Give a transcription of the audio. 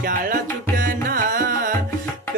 शाळा सुटना.